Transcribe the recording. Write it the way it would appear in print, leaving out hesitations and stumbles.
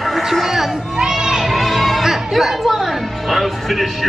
Which one? The red one. I'll finish you.